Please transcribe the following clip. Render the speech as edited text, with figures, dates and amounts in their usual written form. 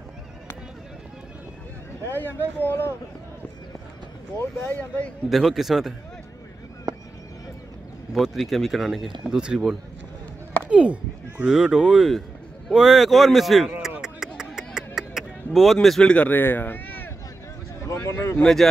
देखो किस्मत है, बहुत तरीके भी कराने के। दूसरी बॉल, ओह ग्रेट, ओए ओए एक और मिसफील्ड, बहुत मिसफील्ड कर रहे हैं यार।